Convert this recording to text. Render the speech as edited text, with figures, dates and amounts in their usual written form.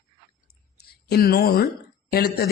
இந்நூல் எழுத்ததி.